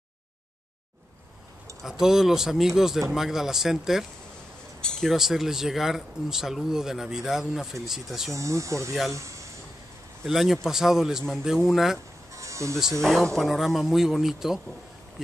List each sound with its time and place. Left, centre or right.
1.8 s speech: centre
5.1 s speech: centre
8.3 s speech: right
10.2 s speech: centre
12.4 s music: right
13.0 s speech: centre